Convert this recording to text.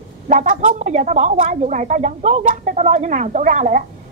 Là tao không bao giờ tao bỏ qua vụ này, tao vẫn cố gắng để tao lo như nào tao ra lại.